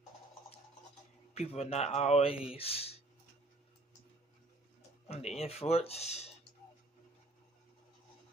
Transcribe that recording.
People are not always under influence.